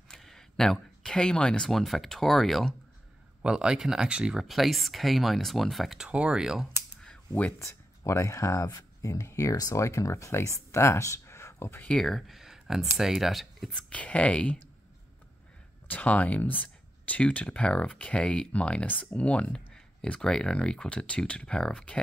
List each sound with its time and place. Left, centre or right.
0.1 s speech: centre
3.4 s speech: centre
6.0 s speech: centre
7.5 s speech: left
12.0 s speech: centre
13.9 s speech: centre
15.9 s speech: centre